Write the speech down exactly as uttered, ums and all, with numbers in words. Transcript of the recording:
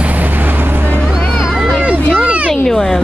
I didn't even do anything to him.